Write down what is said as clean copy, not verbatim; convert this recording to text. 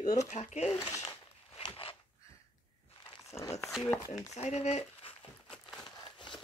Little package. So let's see what's inside of it.